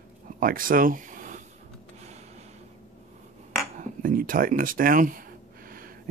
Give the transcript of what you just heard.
Like so. Then you tighten this down.